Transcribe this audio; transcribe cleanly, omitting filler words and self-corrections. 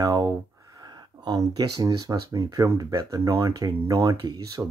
Now, I'm guessing this must have been filmed about the 1990s or